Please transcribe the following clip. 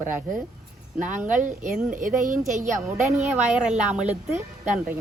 பிறகு நாங்கள் எதையும் செய்ய உடனே வயரெல்லாம் இழுத்து தன்றீங்க.